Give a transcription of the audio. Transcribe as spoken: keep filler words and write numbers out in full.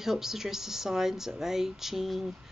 Helps address the signs of aging.